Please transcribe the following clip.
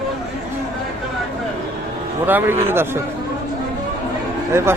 মোটামুটি কিন্তু দর্শক এই পাশে।